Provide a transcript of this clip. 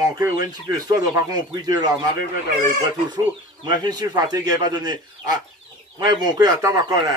Manké, ouais, in ti pé soi, ou la pa konpri, té la, ma ariv, lé brèd shoushou, moin fine silfaté, gingn pa doné. Ah, moin, bon kèr, atann, va kol in.